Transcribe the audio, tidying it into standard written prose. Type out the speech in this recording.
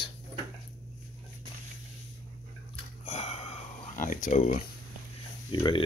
Oh, it's over. You ready?